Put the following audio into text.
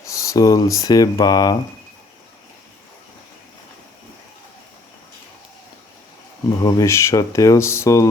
চলছে বা ভবিষ্যতেও।